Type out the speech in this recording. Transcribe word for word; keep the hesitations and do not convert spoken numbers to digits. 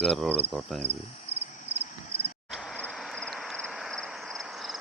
காரரோட தோட்டம் இது.